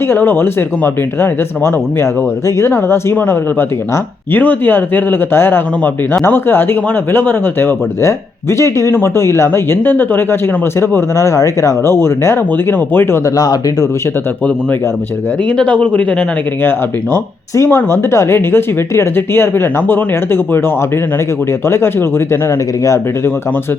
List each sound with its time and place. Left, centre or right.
0.1 s speech: left
8.0 s speech: left
10.8 s speech: left
13.2 s speech: left
15.4 s speech: centre
17.6 s speech: left
22.8 s speech: left